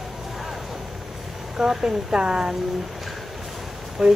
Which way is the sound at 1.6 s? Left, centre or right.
Centre.